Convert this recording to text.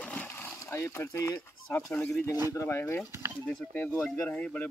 आइए फिर से ये सांप छोड़ने के लिए जंगल की तरफ आए हुए हैं। ये देख सकते हैं दो अजगर हैं ये बड़े।